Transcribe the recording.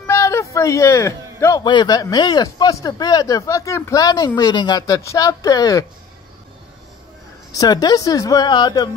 Matter for you? Don't wave at me. You're supposed to be at the fucking planning meeting at the chapter. So this is where all the